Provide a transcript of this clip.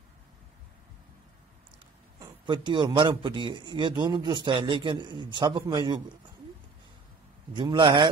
पट्टी और मरहम पट्टी, ये दोनों दुरुस्त है, लेकिन सबक में जो जुमला है।